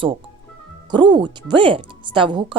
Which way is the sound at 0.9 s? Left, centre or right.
Centre.